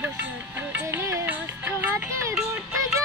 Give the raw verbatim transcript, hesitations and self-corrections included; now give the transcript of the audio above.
শত্রু এলে অস্ত্র হাতে ধরতে।